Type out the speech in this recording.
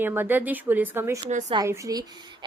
મદદનીશ police commissioner સાહેબ શ્રી.